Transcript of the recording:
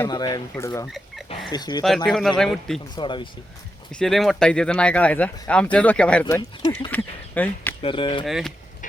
करणार आहे आम्ही पुढे जाऊन. पिशवी तर नाही पार्टी होणार आहे मोठी. पण सोडा विषय. विषय लय मोठा आहे, ते तर नाही कळायचा, आमच्या डोक्याबाहेरचा आहे. तर.